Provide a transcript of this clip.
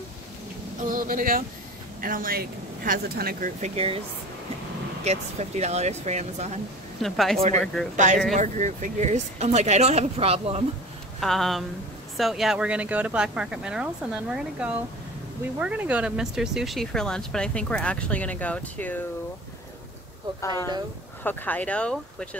A little bit ago, and I'm like, has a ton of Groot figures, gets $50 for Amazon. Buys more Groot figures. Buys more Groot figures. I'm like, I don't have a problem. So yeah, we're gonna go to Black Market Minerals, and then we were gonna go to Mr. Sushi for lunch, but I think we're actually gonna go to Hokkaido, which